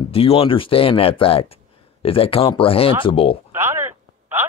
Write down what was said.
Do you understand that fact? Is that comprehensible? I